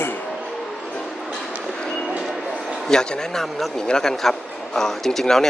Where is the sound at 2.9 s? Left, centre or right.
Centre.